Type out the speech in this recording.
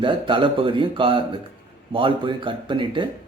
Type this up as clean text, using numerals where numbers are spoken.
இந்த தலைப்பகுதியும் வால் பகுதியும் கட் பண்ணிவிட்டு.